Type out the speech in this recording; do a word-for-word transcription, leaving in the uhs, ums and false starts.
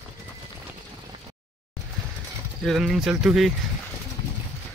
ये रनिंग चलती हुई।